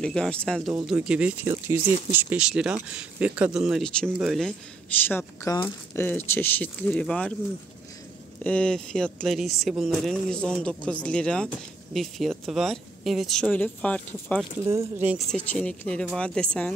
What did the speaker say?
Görselde olduğu gibi fiyatı 175 lira ve kadınlar için böyle şapka çeşitleri var. Fiyatları ise bunların 119 lira bir fiyatı var. Evet, şöyle farklı farklı renk seçenekleri var. Desen.